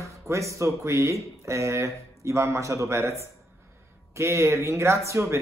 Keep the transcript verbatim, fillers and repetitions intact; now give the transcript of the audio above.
Questo qui è Ivan Machado Perez, che ringrazio.